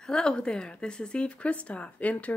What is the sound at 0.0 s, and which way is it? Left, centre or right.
A woman's voice, centre.